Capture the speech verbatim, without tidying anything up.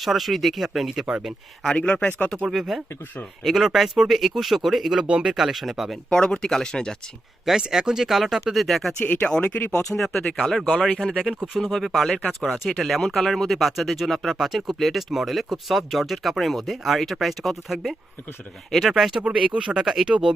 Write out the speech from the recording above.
সরাসরি দেখে আপনি নিতে পারবেন। আর এগুলোর প্রাইস কত পড়বে ভাই? একুশশো। এগুলোর প্রাইস পড়বে একুশশো করে। এগুলো বোম্বের কালেকশনে পাবেন। পরবর্তী কালেকশনে যাচ্ছি গাইস। এখন যে কালারটা আপনাদের দেখাচ্ছি, এটা অনেকেরই পছন্দের আপনাদের কালার। গলার এখানে দেখেন খুব সুন্দরভাবে পার্লের কাজ করা আছে। এটা লেমন কালারের মধ্যে বাচ্চাদের জন্য আপনারা পাচ্ছেন, খুব লেটেস্ট মডেলে, খুব সফট জর্জেট কাপড়ের মধ্যে। আর এটার প্রাইসটা কত থাকবে? একুশশো টাকা। এটার প্রাইসটা পড়বে একুশশো টাকা। এটাও।